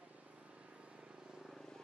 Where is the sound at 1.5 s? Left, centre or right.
Centre.